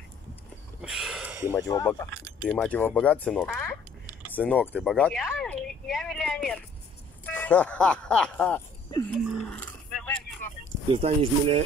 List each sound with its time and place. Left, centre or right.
0.8 s speech: centre
1.5 s speech: centre
9.9 s vehicle: centre
11.0 s speech: centre